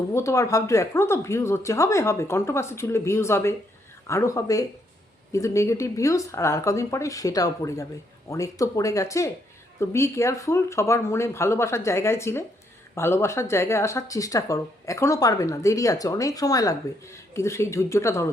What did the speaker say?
তবুও তোমার ভাবছো এখনও তো ভিউজ হচ্ছে, হবে হবে, কন্ট্রোভার্সি ছুটলে ভিউজ হবে, আরও হবে, কিন্তু নেগেটিভ ভিউজ আর আর কদিন পরে সেটাও পড়ে যাবে, অনেক তো পড়ে গেছে। তো বি কেয়ারফুল, সবার মনে ভালোবাসার জায়গায় ছিলে, ভালোবাসার জায়গায় আসার চেষ্টা করো। এখনও পারবে না, দেরি আছে, অনেক সময় লাগবে, কিন্তু সেই ধৈর্যটা ধরো।